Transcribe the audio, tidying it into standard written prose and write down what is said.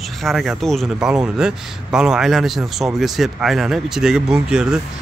Harakati o'zini balonida, balon aylanishini hisobiga sep aylanib, ichidagi bunkerni.